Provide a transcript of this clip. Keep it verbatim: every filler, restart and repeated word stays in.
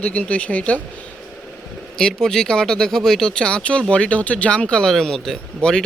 কিন্তু এই শাড়িটা। এরপর যে কালারটা দেখাবো এটা হচ্ছে আঁচল, বডিটা হচ্ছে জাম কালারের মধ্যে, বডিটা।